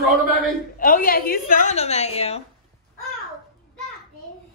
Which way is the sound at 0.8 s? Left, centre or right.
Left.